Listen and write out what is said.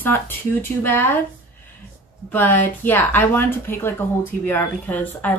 It's not too, too bad. But yeah, I wanted to pick like a whole TBR because I